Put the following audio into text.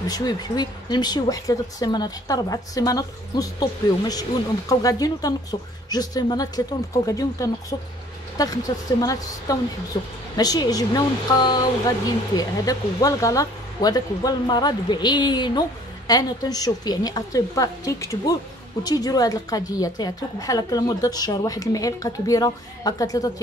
بشوي بشوي نمشيو واحد 3 السيمانات حتى 4 السيمانات ونستوبيو، ماشي ونبقاو غاديين وتنقصوا 2 سيمانات 3 ونبقاو غاديين وتنقصوا حتى 5 السيمانات 6 ونحبسوا، ماشي يعجبنا ونبقاو غاديين فيه. هذاك هو الغلط وهذاك هو المرض بعينه. أنا تنشوف يعني أطباء تيكتبوه وتيديروا هذه القضية، تيعطيوك بحال هكا لمدة الشهر واحد المعلقة كبيرة هكا 3.